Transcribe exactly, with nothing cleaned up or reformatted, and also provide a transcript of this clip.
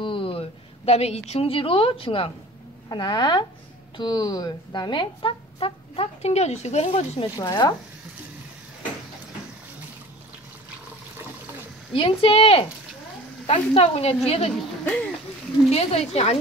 그 다음에 이 중지로 중앙. 하나, 둘. 그 다음에 탁, 탁, 탁 튕겨주시고 헹궈주시면 좋아요. 이은채! 딴짓하고 그냥 뒤에서, 뒤에서 이렇게 안.